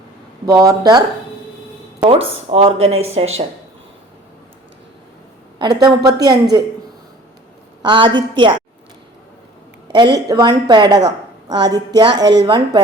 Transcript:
Border roads organisation. അടുത്ത 35, Aditya L1 പേടകം. Aditya L1.